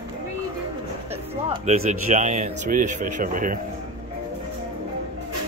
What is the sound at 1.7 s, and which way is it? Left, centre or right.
Speech, right.